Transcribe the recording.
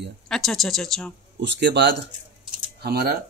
अच्छा। उसके बाद हमारा।